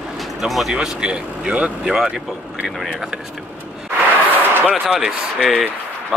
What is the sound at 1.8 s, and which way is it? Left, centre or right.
Speech, centre.